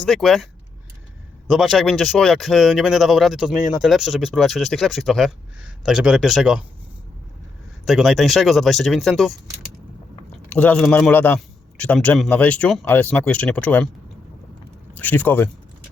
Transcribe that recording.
Zwykłe. Zobaczę, jak będzie szło, jak nie będę dawał rady, to zmienię na te lepsze, żeby spróbować chociaż tych lepszych trochę. Także biorę pierwszego, tego najtańszego za 29 centów. Od razu marmolada, czy tam dżem na wejściu, ale smaku jeszcze nie poczułem. Śliwkowy.